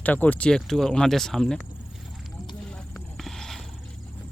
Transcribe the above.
চেষ্টা করছি একটু ওনাদের সামনে।